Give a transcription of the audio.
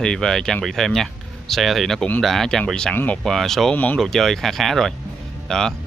Thì về trang bị thêm nha. Xe thì nó cũng đã trang bị sẵn một số món đồ chơi kha khá rồi. Đó.